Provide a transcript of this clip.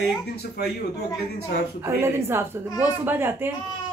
एक दिन सफाई हो तो अगले दिन साफ सुथरी। अगले दिन साफ सुथरे। वो सुबह जाते हैं।